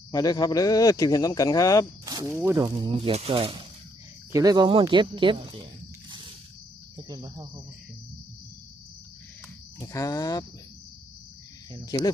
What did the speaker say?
มาเด้อครับเด้อ เก็บเห็ดนำกันครับ โอ้ย ดอกนี้เหยียบจ้อย เก็บเลยบ่าวม่วน เก็บ เก็บ ถ้าเป็นบ่เท่าเขาก็กิน นี่ครับ เก็บเลย